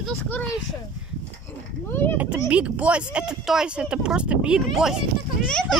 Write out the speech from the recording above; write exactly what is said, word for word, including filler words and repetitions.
С крыши. Это Big Boys, это Toys, это просто Big Boys.